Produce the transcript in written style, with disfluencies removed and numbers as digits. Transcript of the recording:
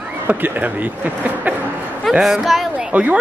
Look at Evie. I'm Scarlett. Oh, you are.